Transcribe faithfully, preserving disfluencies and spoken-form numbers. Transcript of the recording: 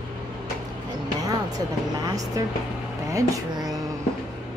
And now to the master bedroom.